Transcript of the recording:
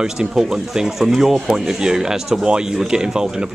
Most important thing from your point of view as to why you would get involved in a